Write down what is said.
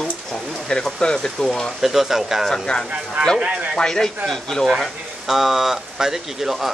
ของเฮลิคอปเตอร์เป็นตัว เป็นตัวสั่งการ สั่งการ แล้วไปได้กี่กิโลฮะ ไปได้กี่กิโล